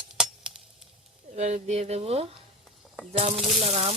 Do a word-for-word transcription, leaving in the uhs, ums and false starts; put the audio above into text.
এবারে দিয়ে দেব জামরুল আর আম।